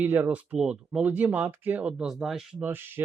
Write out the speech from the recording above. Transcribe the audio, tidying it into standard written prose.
Біля розплоду. Молоді матки однозначно ще.